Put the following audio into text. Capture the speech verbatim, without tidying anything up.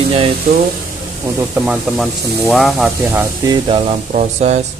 Intinya itu untuk teman-teman semua, hati-hati dalam proses.